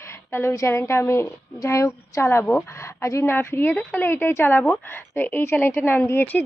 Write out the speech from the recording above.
তাহলে ওই চ্যানেলটা আমি যাই হোক চালাবো, আর যদি না ফিরিয়ে দেয় তাহলে এটাই চালাবো। তো এই চ্যানেলটার নাম দিয়েছি।